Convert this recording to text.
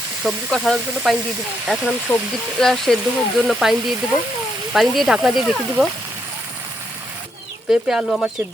সবজি কষানোর জন্য পানি দিয়ে দিব। এখন আমি সবজিটা সেদ্ধ হওয়ার জন্য পানি দিয়ে দেবো। পানি দিয়ে ঢাকনা দিয়ে ঢেকে দিব। পেঁপে আলু আমার সেদ্ধ।